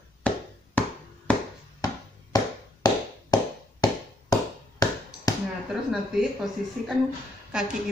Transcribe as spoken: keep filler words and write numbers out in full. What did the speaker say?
Nah, terus nanti posisi kan kaki.